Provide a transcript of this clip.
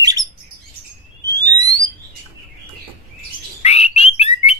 (no speech)